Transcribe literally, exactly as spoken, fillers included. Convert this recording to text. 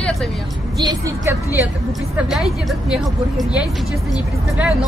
Котлетами. десять котлет. Вы представляете этот мегабургер? Я, если честно, не представляю, но